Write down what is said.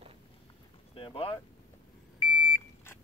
Stand by.